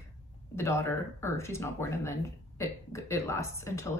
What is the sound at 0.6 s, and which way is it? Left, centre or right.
Speech, centre.